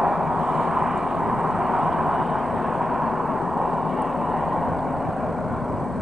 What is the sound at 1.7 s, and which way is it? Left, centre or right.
Vehicle, centre.